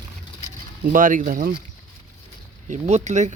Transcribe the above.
बारीक धरा ना. हे बोतले.